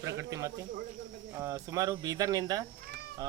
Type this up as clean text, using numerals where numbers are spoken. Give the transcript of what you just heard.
ಪ್ರಕೃತಿ ಮತ್ತು ಸುಮಾರು ಬೀದರ್ನಿಂದ.